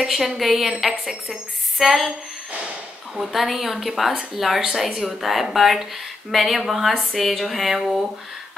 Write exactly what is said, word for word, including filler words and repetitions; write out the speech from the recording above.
Section गई and x x XL होता नहीं है उनके पास, लार्ज साइज ही होता है, बट मैंने वहाँ से जो है वो।